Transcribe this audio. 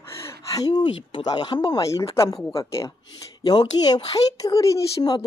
아유, 이쁘다. 한 번만 일단 보고 갈게요. 여기에 화이트 그린이 심어도.